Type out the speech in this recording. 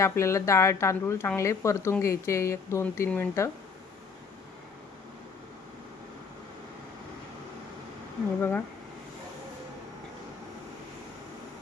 आपल्याला डाळ तांदूळ चांगले परतून घ्यायचे 1-2-3 मिनटं. हे बघा.